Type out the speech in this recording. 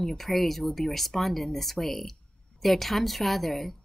Your prayers will be responded in this way. There are times rather.